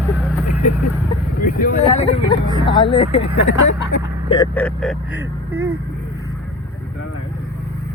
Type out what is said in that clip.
Video मध्ये आले का व्हिडिओ? आले.